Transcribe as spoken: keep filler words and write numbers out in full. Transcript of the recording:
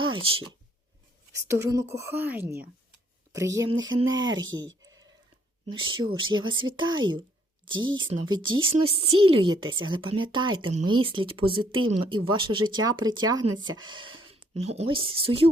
Удачі, в сторону кохання, приємних енергій. Ну що ж, я вас вітаю. Дійсно, ви дійсно зцілюєтесь, але пам'ятайте, мисліть позитивно, і ваше життя притягнеться. Ну ось союз.